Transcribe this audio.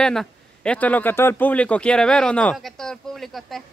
Esto es lo que todo el público quiere ver, ¿o no? Esto es lo que todo el público está